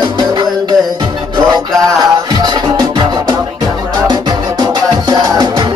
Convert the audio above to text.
Te vuelve loca. Si tú no llamas pa' mi cama, porque no pasa.